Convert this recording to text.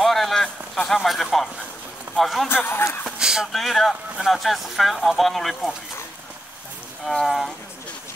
Și așa mai departe. Ajunge cu cheltuirea în acest fel a banului public.